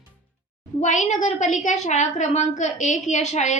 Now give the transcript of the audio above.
वाई नगरपालिका शाळा क्रमांक 1 या शाळेला.